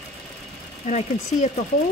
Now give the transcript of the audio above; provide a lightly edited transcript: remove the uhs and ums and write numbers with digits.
And I can see it the whole